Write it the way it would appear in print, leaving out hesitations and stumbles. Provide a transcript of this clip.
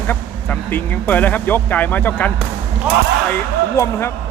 ครับซัมติงยังเปิดแล้วครับ ยกจ่ายมาเจ้ากัน ไปว่วมครับ